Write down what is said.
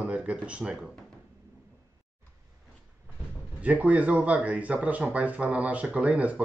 Energetycznego. Dziękuję za uwagę i zapraszam Państwa na nasze kolejne spotkanie.